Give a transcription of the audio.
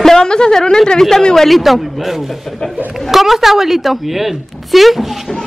Le vamos a hacer una entrevista a mi abuelito. ¿Cómo está, abuelito? Bien. ¿Sí?